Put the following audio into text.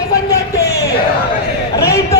ಸಂಘಕ್ಕೆ ರೈತ.